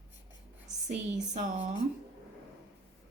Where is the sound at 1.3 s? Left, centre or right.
Right.